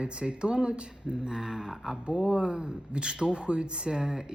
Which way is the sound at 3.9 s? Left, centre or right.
Centre.